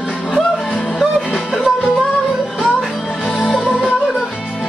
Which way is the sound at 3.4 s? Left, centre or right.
Centre.